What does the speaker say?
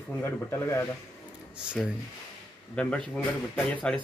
Chiffon का दुपट्टा लगाया था। सही। बेम्बर शिफॉन का दुपट्टा ये साढ़े।